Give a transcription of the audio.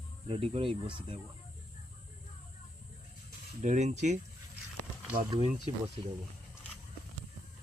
Ready করে এই বসে দেবো। 1.5 ইঞ্চি বা 2 ইঞ্চি বসে দেবো।